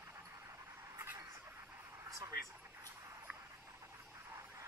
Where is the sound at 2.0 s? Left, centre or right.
Right.